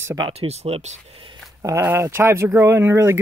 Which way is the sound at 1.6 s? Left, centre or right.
Right.